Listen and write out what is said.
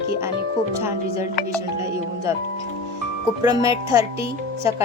की आणि खूप छान रिझल्ट पेशंटला येऊन जातो. कुप्रमेट 30 सकाळी.